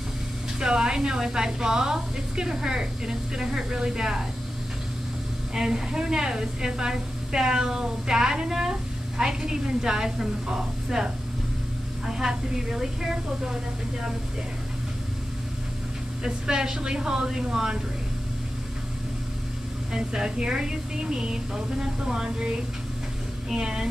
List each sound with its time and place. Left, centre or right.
0.6 s a woman's voice: centre
5.5 s a woman's voice: centre
12.1 s a woman's voice: centre
16.3 s speech: centre
19.9 s a woman's voice: centre
23.5 s a woman's voice: centre